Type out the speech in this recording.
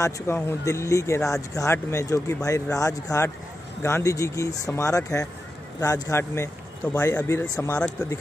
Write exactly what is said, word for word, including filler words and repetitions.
आ चुका हूँ दिल्ली के राजघाट में, जो कि भाई राजघाट गांधी जी की स्मारक है राजघाट में। तो भाई अभी स्मारक तो दिखा।